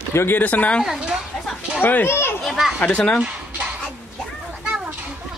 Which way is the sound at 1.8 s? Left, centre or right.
Left.